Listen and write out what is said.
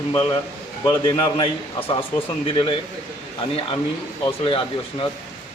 बळ देणार नाही असं आश्वासन दिलेलं आहे आणि आम्ही पावसाळी अधिवेशनात.